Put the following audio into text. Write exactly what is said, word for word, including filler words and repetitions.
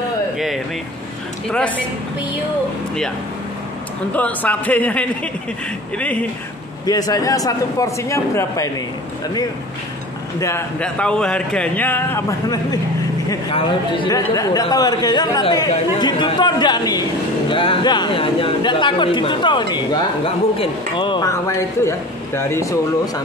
Oke, ini terus Dijamin piyu. Iya. Untuk satenya ini ini biasanya satu porsinya berapa ini? Ini ndak ndak tahu harganya apa nanti. Kalau di sini tuh Ndak ndak- ndak tahu harganya nanti Harganya ditutup ndak nih? Ndak. Enggak, ini hanya Ndak takut dua puluh lima. Ditutup nih? Enggak, enggak mungkin. Oh. Pak Wa itu ya dari Solo.